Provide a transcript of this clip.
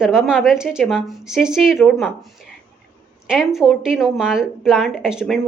કરવામાં આવેલ છે, જેમાં સીસી રોડમાં M40નો માલ પ્લાન્ટ એસ્ટિમેટ.